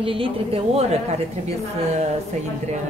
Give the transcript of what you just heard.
Mililitri pe oră care trebuie să intre.